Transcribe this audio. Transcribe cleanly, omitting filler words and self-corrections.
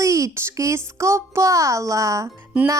Лички скопала. На.